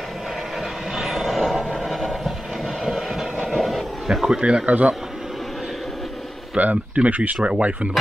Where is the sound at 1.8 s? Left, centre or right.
Centre.